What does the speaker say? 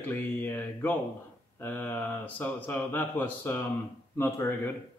Gold. So that was not very good.